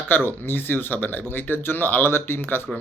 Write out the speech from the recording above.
টাকারও miss use হবে না এবং এটার জন্য আলাদা টিম কাজ করবে।